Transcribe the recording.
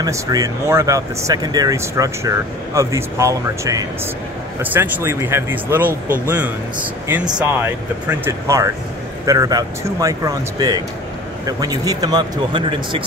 Chemistry and more about the secondary structure of these polymer chains. Essentially, we have these little balloons inside the printed part that are about 2 microns big, that when you heat them up to 160